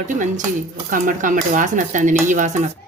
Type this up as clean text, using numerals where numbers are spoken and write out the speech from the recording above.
మంచి కమ్మటి కమ్మటి వాసన వస్తుంది, నెయ్యి వాసన.